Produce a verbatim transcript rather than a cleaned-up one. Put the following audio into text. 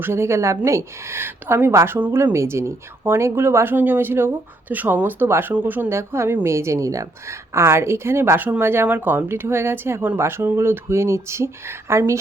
বসে থেকে লাভ নেই, তো আমি বাসনগুলো মেজে নিই। অনেকগুলো বাসন জমেছিল গো, তো সমস্ত বাসন কোসন দেখো আমি মেজে নিলাম। আর এখানে বাসন মাজা আমার কমপ্লিট হয়ে গেছে, এখন বাসনগুলো ধুয়ে নিচ্ছি। আর।